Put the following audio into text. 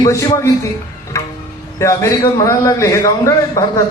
बशी मागितली. ते अमेरिकन म्हणायला लागले, हे गावंढळ आहेत भारतात.